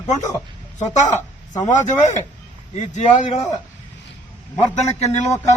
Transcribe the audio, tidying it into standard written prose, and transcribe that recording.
ಕೊಂಡು ಸ್ವತಃ ಸಮಾಜವೇ ಈ ಜಿಹಾದಿಗಳ ಮರ್ದನಕ್ಕೆ ನಿಲ್ಲುವ ಕಾಲ.